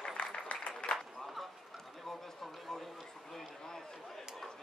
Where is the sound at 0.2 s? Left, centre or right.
Left.